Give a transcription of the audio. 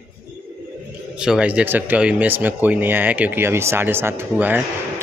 So guys देख सकते हो अभी मेस में कोई नहीं आया है क्योंकि अभी 7:30 हुआ है।